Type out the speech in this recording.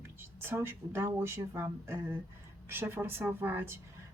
Coś udało się Wam przeforsować.